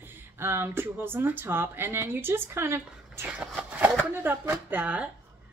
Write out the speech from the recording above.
Two holes on the top, and then you just kind of open it up like that.